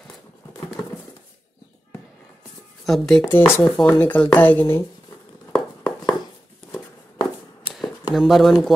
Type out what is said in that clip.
अब देखते हैं इसमें फ़ोन निकलता है कि नहीं। नंबर 1।